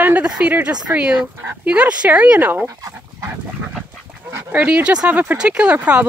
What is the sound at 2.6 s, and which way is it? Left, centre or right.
Dog, right.